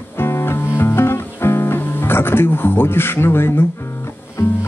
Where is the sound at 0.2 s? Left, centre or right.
Left.